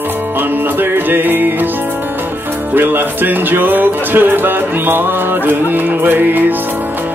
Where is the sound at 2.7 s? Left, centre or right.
Right.